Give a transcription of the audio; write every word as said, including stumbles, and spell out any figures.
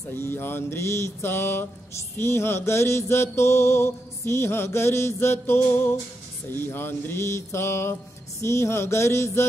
सह्याद्रीचा Singh गरजतो, Singh गरजतो, सह्याद्रीचा Singh गरजतो.